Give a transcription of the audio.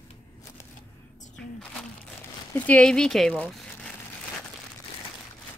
It's the AV cables.